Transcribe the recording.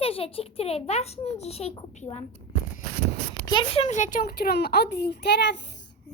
Te rzeczy, które właśnie dzisiaj kupiłam. Pierwszą rzeczą, którą od teraz.